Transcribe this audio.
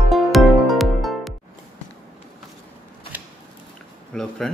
Hello friends.